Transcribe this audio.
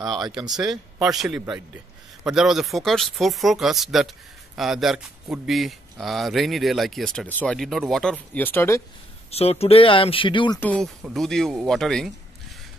I can say partially bright day. But there was a forecast that there could be a rainy day like yesterday. So I did not water yesterday. So today I am scheduled to do the watering.